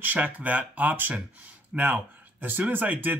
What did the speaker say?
Check that option. Now, as soon as I did